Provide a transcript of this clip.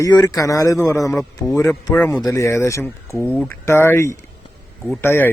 ഈ ഒരു കനാൽ എന്ന് പറഞ്ഞാൽ നമ്മളെ പൂരപ്പുഴ മുതൽ ഏകദേശം കൂട്ടായി.